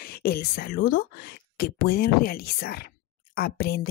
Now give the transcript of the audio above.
El saludo que pueden realizar. Aprende.